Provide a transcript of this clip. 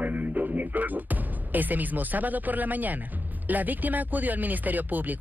En 2,000 pesos. Ese mismo sábado por la mañana, la víctima acudió al Ministerio Público.